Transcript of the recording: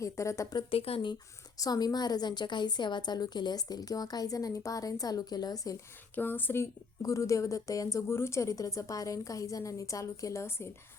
तर आता प्रत्येकाने स्वामी महाराजांच्या काही सेवा चालू केल्या असतील किंवा काही जणांनी पारायण चालू केलं असेल किंवा श्री गुरुदेव दत्त यांचं गुरुचरित्राचं पारायण काही जणांनी चालू केलं असेल.